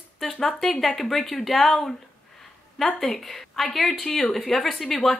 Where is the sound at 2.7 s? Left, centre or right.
Centre.